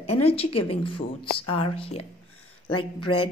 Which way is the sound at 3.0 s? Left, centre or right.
Left.